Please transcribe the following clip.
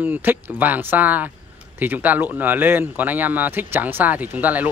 Thích vàng xa thì chúng ta lộn lên, còn anh em thích trắng xa thì chúng ta lại lộn.